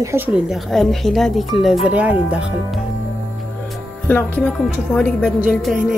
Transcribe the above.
الحشو اللي داخل، نحي لها ديك الزريعه اللي داخل. Alors كيما راكم تشوفوا هذيك الباذنجان تاعي هنا.